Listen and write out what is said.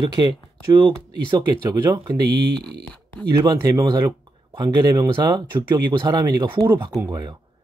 이렇게 쭉 있었겠죠. 그죠? 근데 이 일반 대명사를 관계대명사 주격이고 사람이니까 who로 바꾼 거예요.